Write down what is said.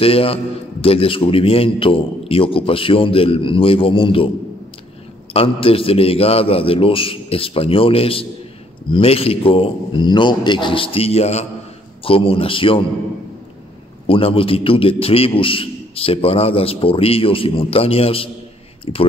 Del descubrimiento y ocupación del Nuevo Mundo. Antes de la llegada de los españoles, México no existía como nación. Una multitud de tribus separadas por ríos y montañas y por